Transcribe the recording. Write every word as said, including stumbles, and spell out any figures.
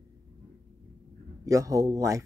Your whole life.